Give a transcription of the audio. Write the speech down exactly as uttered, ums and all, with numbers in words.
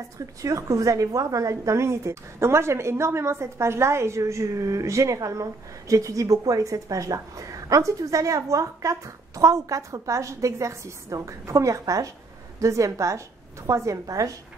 Structure que vous allez voir dans l'unité. Donc moi j'aime énormément cette page-là et je, je, généralement j'étudie beaucoup avec cette page-là. Ensuite vous allez avoir quatre, trois ou quatre pages d'exercice. Donc première page, deuxième page, troisième page.